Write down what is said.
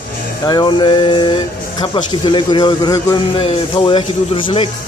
Já, Jón, kaflaskiptur leikur hjá ykkur Haukum, fáið ekkert út úr þessum leik?